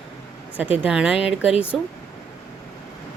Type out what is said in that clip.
સાથે ધાણા એડ કરીશું.